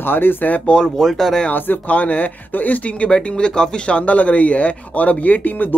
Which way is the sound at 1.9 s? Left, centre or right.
Left.